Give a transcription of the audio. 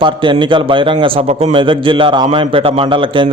Party ఎన్నికల బహిరంగ సభకు మెదక్ జిల్లా రామాయంపేట మండల కేంద్రం.